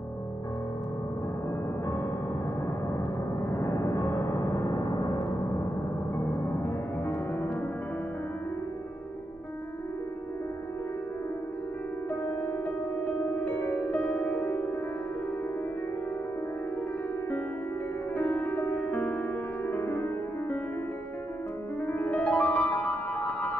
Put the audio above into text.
(no speech)